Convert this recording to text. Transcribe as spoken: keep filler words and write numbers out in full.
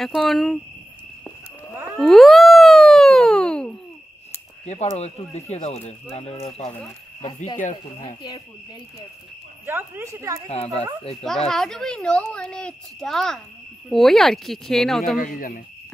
এখন কে পারো একটু দেখিয়ে দাও ওদের, নাহলে ওরা পারবে না। But be careful. হ্যাঁ। Careful, very careful. হ্যাঁ, ব্যাস, এই তো। ব্যাস। But how do we know when it's done? ওই আর কি, খেয়ে নাও তুমি। কি জানে।